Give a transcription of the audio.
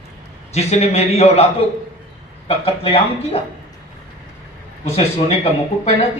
जिसने मेरी औलादों का कत्लेआम किया उसे सोने का मुकुट पहना दिया।